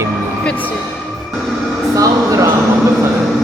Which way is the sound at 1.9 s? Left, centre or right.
Right.